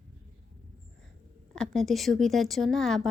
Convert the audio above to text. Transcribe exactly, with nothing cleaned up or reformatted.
আপনাদের সুবিধার জন্য আবার।